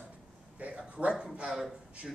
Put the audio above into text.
Okay, a correct compiler should